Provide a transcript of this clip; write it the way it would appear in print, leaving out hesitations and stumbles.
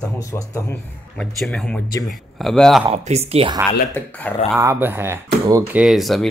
हूँ, स्वस्थ हूँ, मज्जे में हूँ, मज्जे में। अब ऑफिस की हालत खराब है। ओके, सभी।